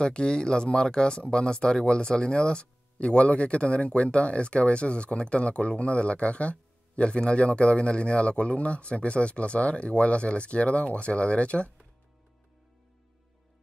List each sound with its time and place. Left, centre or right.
0.0 s speech: centre